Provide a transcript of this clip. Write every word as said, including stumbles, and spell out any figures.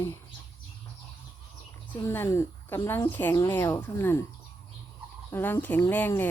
ซุมนั้นกำลังแข็งแล้วซุมนั้น กำลังแข็งแรงแล้ว